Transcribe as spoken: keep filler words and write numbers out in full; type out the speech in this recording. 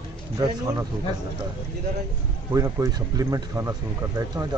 Drugs खाना शुरू कर देता है, कोई ना कोई सप्लीमेंट खाना शुरू करता है। इतना।